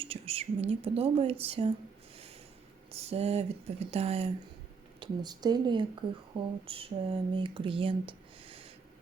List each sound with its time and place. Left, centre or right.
0.0 s speech: right
3.1 s speech: right